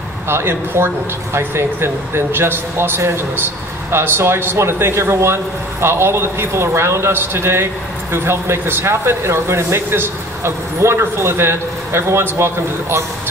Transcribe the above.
Important, I think, than just Los Angeles. So I just want to thank everyone, all of the people around us today who've helped make this happen and are going to make this a wonderful event. Everyone's welcome to.